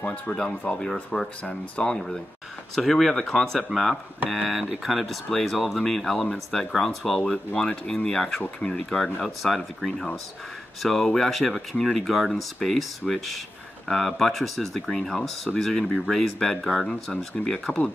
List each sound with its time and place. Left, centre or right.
0.3 s speech: centre
2.7 s speech: centre
3.7 s speech: centre